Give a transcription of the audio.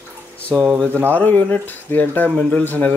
So with an RO unit, the entire minerals and